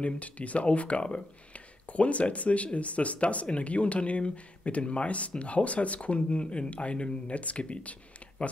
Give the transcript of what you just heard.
Übernimmt diese Aufgabe. Grundsätzlich ist es das Energieunternehmen mit den meisten Haushaltskunden in einem Netzgebiet. Was